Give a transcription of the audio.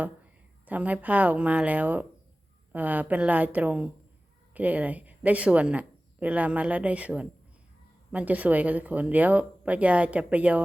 ทำให้ผ้าออกมาแล้ว เป็นลายตรง เรียกอะไร ได้ส่วนน่ะ เวลามาแล้วได้ส่วน มันจะสวยค่ะทุกคน เดี๋ยวป้ายาจะไปย้อม